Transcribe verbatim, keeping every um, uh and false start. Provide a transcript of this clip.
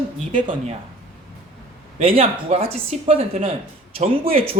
이백 원이야. 왜냐하면 부가가치 십 퍼센트는 정부에 주